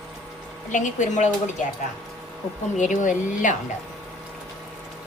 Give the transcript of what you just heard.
അല്ലെങ്കിൽ കുരുമുളക് പൊടി ചേർക്കാം. ഉപ്പും എരിവും എല്ലാം ഉണ്ട്.